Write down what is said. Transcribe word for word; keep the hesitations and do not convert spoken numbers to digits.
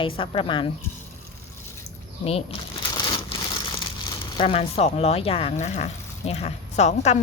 สักประมาณ นี้ ประมาณสองล้อยางนะคะนี่ค่ะสองกำ